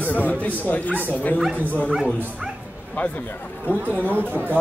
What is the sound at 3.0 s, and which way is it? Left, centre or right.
Speech, left.